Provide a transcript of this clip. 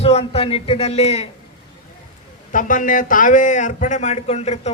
ಅಂತ ನಿಟ್ಟಿನಲ್ಲಿ ತಮ್ಮನ್ನೇ ತಾವೇ ಅರ್ಪಣೆ ಮಾಡಿಕೊಂಡಿರ್ತ.